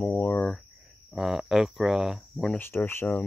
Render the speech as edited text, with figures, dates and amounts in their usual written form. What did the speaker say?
More okra, more nasturtium.